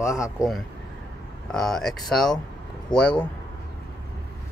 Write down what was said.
Trabaja con Excel, juego.